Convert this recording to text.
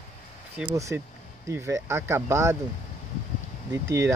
Se você tiver acabado de tirar.